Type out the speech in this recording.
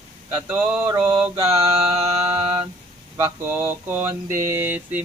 Katurugan, bako kundi si